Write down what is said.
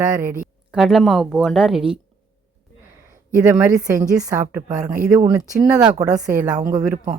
Ready. கடலை மாவு bonda ready. இதை மாதிரி செஞ்சு சாப்பிட்டு பாருங்கள். இது ஒன்று சின்னதாக கூட செய்யலாம், உங்கள் விருப்பம்.